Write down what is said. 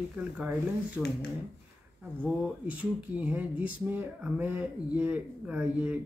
Guidelines जो हैं वो इशू की हैं, जिसमें हमें ये।